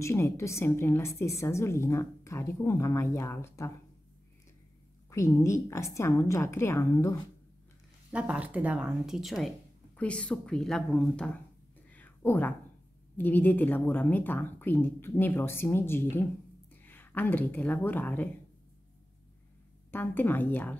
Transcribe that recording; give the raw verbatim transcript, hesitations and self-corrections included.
Uncinetto e sempre nella stessa asolina carico una maglia alta. Quindi stiamo già creando la parte davanti, cioè questo qui, la punta. Ora dividete il lavoro a metà, quindi nei prossimi giri andrete a lavorare tante maglie alte.